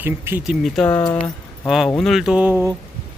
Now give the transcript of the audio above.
김PD입니다. 오늘도